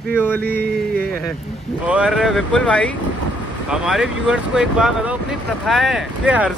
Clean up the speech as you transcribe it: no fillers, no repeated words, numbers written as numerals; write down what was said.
होली। और विपुल भाई, हमारे व्यूअर्स को एक बात बताओ, अपनी प्रथा है कि हर